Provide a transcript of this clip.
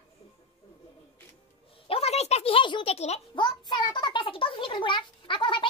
Eu vou fazer uma espécie de rejunte aqui, né? Vou selar toda a peça aqui, todos os micros buracos. A cola vai.